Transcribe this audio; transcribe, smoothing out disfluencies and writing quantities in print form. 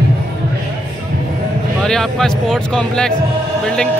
और ये आपका sports complex building.